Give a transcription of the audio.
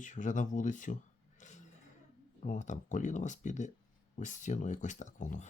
Вже на вулицю. О, там коліно у вас піде у стіну, якось так воно.